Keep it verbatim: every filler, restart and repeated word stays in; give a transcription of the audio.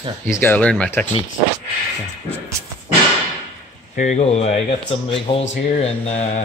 He's got to learn my technique. Here you go. Uh, you got some big holes here, and uh,